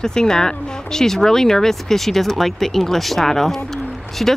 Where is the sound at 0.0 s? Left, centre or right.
Centre.